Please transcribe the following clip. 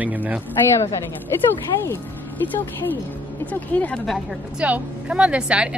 Him now. I am offending him. It's okay. It's okay. It's okay to have a bad haircut. So come on this side.